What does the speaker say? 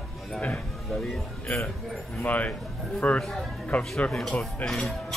Hola, David. Yeah, my first couchsurfing host in